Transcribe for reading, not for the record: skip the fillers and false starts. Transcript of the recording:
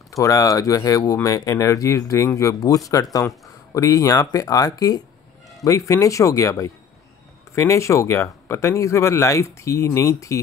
थोड़ा जो है वो मैं एनर्जी ड्रिंक जो है बूस्ट करता हूँ। और ये यहाँ पे आके भाई फिनिश हो गया, भाई फिनिश हो गया। पता नहीं इसके बाद लाइफ थी नहीं थी।